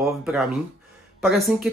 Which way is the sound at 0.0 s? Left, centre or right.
Centre.